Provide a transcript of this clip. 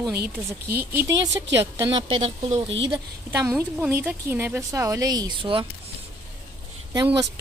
Bonitas aqui. E tem essa aqui, ó, que tá na pedra colorida e tá muito bonita aqui, né, pessoal? Olha isso, ó. Tem algumas